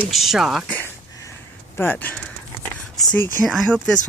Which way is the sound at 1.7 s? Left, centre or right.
Left.